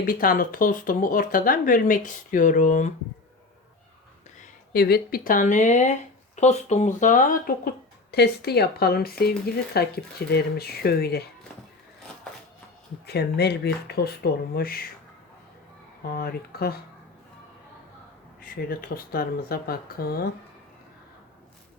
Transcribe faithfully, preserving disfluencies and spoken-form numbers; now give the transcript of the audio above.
Bir tane tostumu ortadan bölmek istiyorum. Evet, bir tane tostumuza doku testi yapalım sevgili takipçilerimiz. Şöyle. Mükemmel bir tost olmuş. Harika. Şöyle tostlarımıza bakın.